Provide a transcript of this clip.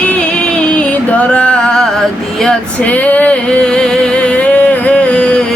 ধরা দিয়াছে।